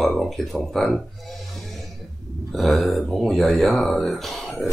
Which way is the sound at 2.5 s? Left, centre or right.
Centre.